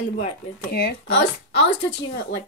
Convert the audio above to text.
Right there. Here, I was touching it like.